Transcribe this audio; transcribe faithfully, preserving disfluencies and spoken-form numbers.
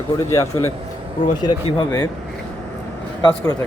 করি যে আসলে প্রবাসীরা কিভাবে কাজ করে থাকে।